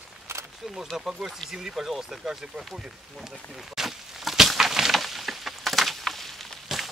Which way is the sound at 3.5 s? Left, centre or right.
Centre.